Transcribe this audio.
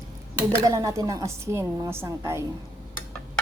Dagdagan lang natin ng asin, mga sangkay.